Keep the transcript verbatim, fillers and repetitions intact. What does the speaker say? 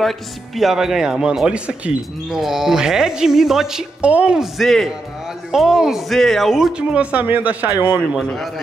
Que esse piá vai ganhar, mano. Olha isso aqui. Nossa. Um Redmi Note onze. Caralho. onze. É o último lançamento da Xiaomi, mano. Caralho.